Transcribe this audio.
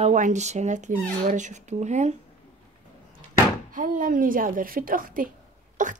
وعندي الشانات اللي من ورا شفتوهن. هلا بنيجي على غرفة أختي. أختي.